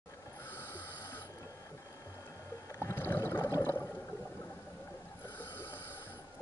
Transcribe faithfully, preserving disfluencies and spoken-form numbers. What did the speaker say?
(no speech)